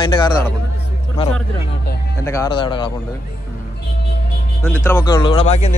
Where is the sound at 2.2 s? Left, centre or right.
Centre.